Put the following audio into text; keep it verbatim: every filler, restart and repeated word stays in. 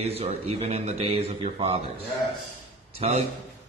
Or even in the days of your fathers. Yes. Tell.